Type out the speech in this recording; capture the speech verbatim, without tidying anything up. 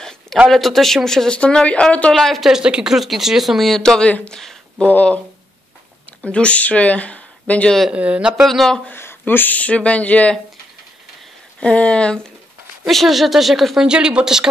Ale to też się muszę zastanowić, ale to live też taki krótki, trzydziestominutowy, bo dłuższy będzie na pewno, dłuższy będzie. Myślę, że też jakoś w poniedziałek, bo też.